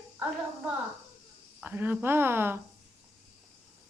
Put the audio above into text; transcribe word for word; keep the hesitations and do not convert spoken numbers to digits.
Araba. Araba.